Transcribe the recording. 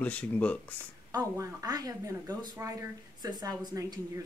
Publishing books? Oh, wow. I have been a ghostwriter since I was 19 years